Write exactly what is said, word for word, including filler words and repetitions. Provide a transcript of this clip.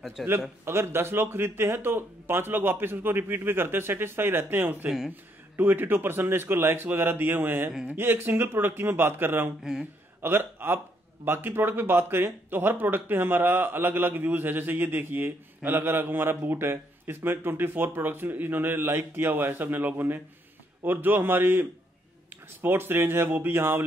अच्छा, मतलब अगर दस लोग खरीदते हैं तो पांच लोग वापस उसको रिपीट भी करते हैं, सेटिस्फाई रहते हैं उससे। To eighty two percent ने इसको लाइक्स वगैरह दिए हुए हैं। ये एक सिंगल प्रोडक्ट की मैं बात कर रहा हूँ। अगर आप बाकी प्रोडक्ट पे बात करें तो हर प्रोडक्ट पे हमारा अलग अलग व्यूज है। जैसे ये देखिए, अलग अलग हमारा बूट है, इसमें twenty four product इन्होंने लाइक किया हुआ है सबने लोगों ने। और जो हमारी स्पोर्ट्स रेंज है वो भी यहाँ।